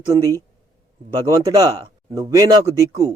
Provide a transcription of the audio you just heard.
భగవంతుడా, నువ్వే నాకు దిక్కు.